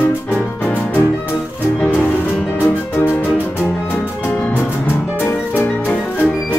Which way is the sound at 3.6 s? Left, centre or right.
Left.